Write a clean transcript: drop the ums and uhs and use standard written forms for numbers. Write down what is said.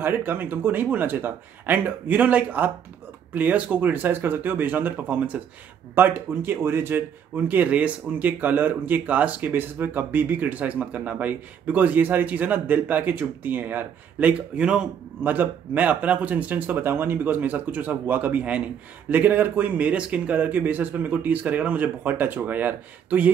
Had it coming, तुमको नहीं बोलना चाहिए था। And you know like आप प्लेयर्स को क्रिटिसाइज कर सकते हो based on their performances, but उनके ओरिजिन, उनके रेस, उनके कलर, उनके कास्ट के बेसिस पे कभी भी क्रिटिसाइज मत करना भाई, because ये सारी चीज़ें ना दिल पे आके चुभती हैं यार। Like you know मतलब मैं अपना कुछ इंस्टेंस तो बताऊंगा नहीं because मेरे साथ कुछ ऐसा हुआ कभी है नहीं, लेकिन अगर कोई मेरे स्किन कलर के बेसिस पे मेरे को टीज करेगा ना, मुझे बहुत टच होगा यार। तो ये।